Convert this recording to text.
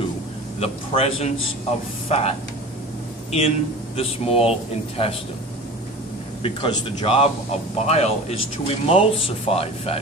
The presence of fat in the small intestine, because the job of bile is to emulsify fat.